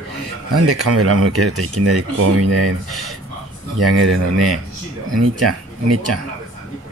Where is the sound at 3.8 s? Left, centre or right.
Right.